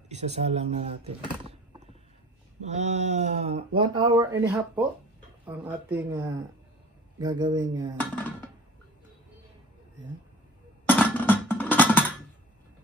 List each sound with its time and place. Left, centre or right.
0.1 s speech: right
10.9 s music: centre